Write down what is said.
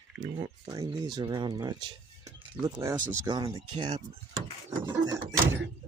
You won't find these around much. Luckily, I also gone in the cab. I'll get that later.